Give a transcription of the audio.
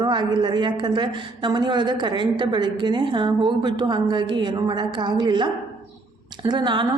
ಆಗಿಲ್ಲ ರೀ. ಯಾಕಂದರೆ ನಮ್ಮ ಮನೆಯೊಳಗೆ ಕರೆಂಟ್ ಬೆಳಗ್ಗೆನೇ ಹೋಗಿಬಿಟ್ಟು, ಹಾಗಾಗಿ ಏನೂ ಮಾಡೋಕ್ಕಾಗಲಿಲ್ಲ. ಅಂದರೆ ನಾನು.